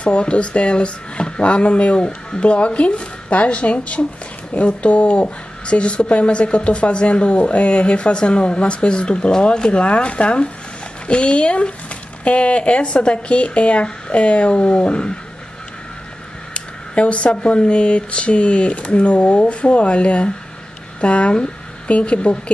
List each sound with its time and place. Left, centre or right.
0.0 s speech: left
16.5 s speech: left